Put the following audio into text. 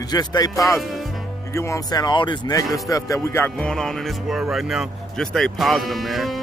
Just stay positive. You get what I'm saying? All this negative stuff that we got going on in this world right now, just stay positive, man.